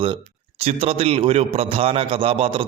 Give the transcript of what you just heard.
ചിത്രത്തിൽ ഒരു പ്രധാന കഥാപാത്ര.